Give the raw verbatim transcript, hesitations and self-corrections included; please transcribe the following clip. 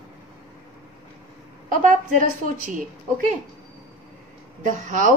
अब आप जरा सोचिए, okay, the house.